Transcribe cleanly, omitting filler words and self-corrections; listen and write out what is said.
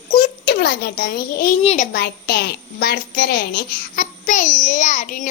കുട്ടി ബ്ലോഗ് കേട്ടോ. എന്നോട് ബർത്ത്ഡേ ആണ്. അപ്പം എല്ലാവരും.